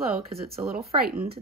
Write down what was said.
Slow because it's a little frightened.